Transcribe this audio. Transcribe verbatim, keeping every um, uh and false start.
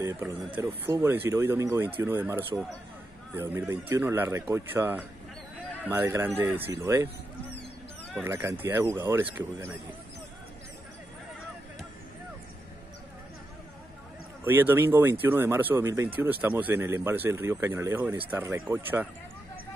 Pero entero fútbol en Siloé, domingo veintiuno de marzo de dos mil veintiuno, la recocha más grande de Siloé, por la cantidad de jugadores que juegan allí. Hoy es domingo veintiuno de marzo de dos mil veintiuno, estamos en el embalse del río Cañaveralejo, en esta recocha.